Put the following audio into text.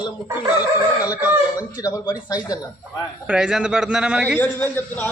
నల్ల ముక్కు, నల్ల కళ్ళు, నల్ల కాళ్ళు, మంచి double body size అన్న. ప్రైస్ ఎంత పడుతుందన్న మనకి? 7,000 చెప్తున్నా.